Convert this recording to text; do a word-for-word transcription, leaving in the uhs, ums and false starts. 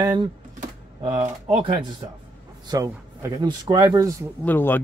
Uh, all kinds of stuff. So I got new scribers, little uh,